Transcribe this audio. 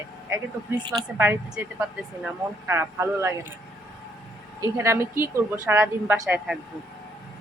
একে তো ক্রিসমাসে বাড়িতে যেতে পারতেছি না, মন খারাপ, ভালো লাগে না। এখানে আমি কি করব, সারাদিন বাসায় থাকবো।